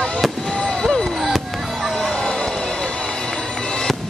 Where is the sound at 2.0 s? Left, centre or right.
Centre.